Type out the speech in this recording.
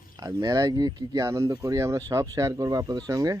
আর মেলায় গিয়ে কী কী আনন্দ করি আমরা সব শেয়ার করবো আপনাদের সঙ্গে।